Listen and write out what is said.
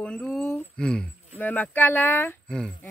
Pondu, makala.